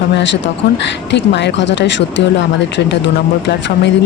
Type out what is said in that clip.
আসে তখন ঠিক মায়ের কথাটাই সত্যি হলো, আমাদের ট্রেনটা 2 নম্বর প্ল্যাটফর্মে দিল।